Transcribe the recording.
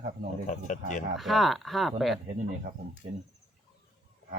ครับพี่น้องเลข ครับชัดเจน 558 558 เห็นอยู่นี่ครับผมเป็น